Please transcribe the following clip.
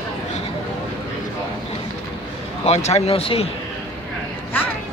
Long time no see.